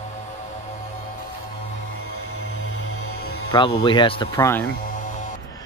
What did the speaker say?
Probably has to prime.